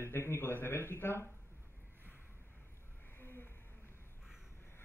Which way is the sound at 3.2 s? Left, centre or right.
Left.